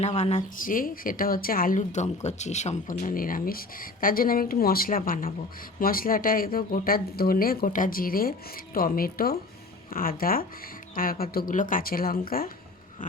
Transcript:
বানাচ্ছি সেটা হচ্ছে আলুর দম করছি, সম্পূর্ণ নিরামিষ। তার জন্য আমি একটু মশলা বানাবো। মশলাটা এই তো গোটা ধনে, গোটা জিরে, টমেটো, আদা আর কতগুলো কাঁচা লঙ্কা।